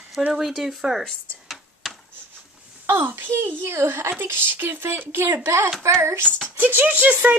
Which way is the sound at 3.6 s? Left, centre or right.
Right.